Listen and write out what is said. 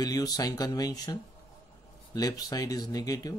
We'll use sign convention. Left side is negative.